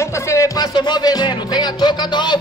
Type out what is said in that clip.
Nunca você me passa mó veneno, tem a touca do.